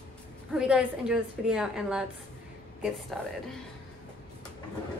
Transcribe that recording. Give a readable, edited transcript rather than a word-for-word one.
Hope you guys enjoy this video and let's get started.